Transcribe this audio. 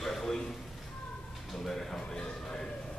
Respectfully, no matter how bad my